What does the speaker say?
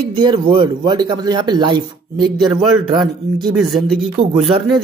Their world, world का मतलब यहाँ पे life, make their world run, इनकी भी जिंदगी को गुजरने।